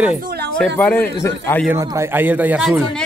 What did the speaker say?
Se pare, ayer no trae, ayer traía azul.